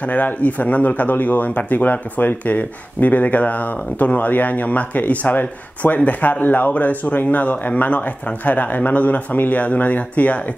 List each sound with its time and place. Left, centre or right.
0.0 s speech: left